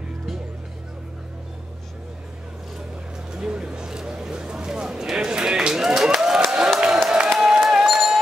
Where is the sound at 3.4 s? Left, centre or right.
Centre.